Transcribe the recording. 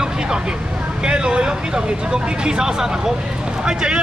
起大价，加落的拢起大价，1公斤起超30块。爱食。